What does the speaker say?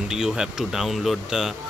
You have to download the